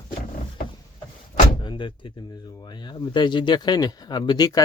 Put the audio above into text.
અંદરથી તમે જુઓ, અહીંયા બધા જે દેખાય ને આ બધી.